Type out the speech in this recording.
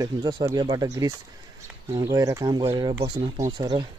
हुन्छ। सर्बियाबाट ग्रिस गएर काम गरेर बस्न पाउँछ र।